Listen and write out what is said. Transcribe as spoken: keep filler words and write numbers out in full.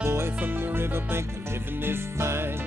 Boy from the riverbank, the living is fine.